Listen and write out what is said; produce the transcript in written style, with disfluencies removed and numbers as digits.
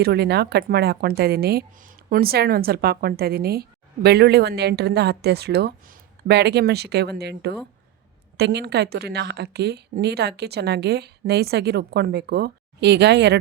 ಈರುಳ್ಳಿನ ಕಟ್ ಮಾಡಿ ಹಾಕ್ಕೊತಾ ಇದ್ದೀನಿ. ಹುಣಸೆಹಣ್ಣು ಒಂದು ಸ್ವಲ್ಪ ಹಾಕ್ಕೊತಾ ಇದ್ದೀನಿ. ಬೆಳ್ಳುಳ್ಳಿ ಒಂದು 8ರಿಂದ 10 ಎಸಳು, ಬ್ಯಾಡಗಿ ಮೆಣಸಿನ್ಕಾಯಿ ಒಂದು 8, ತೆಂಗಿನಕಾಯಿ ತುರಿನ ಹಾಕಿ ನೀರು ಹಾಕಿ ಚೆನ್ನಾಗಿ ನೈಸಾಗಿ ರುಬ್ಕೊಳ್ಬೇಕು. ಈಗ 2.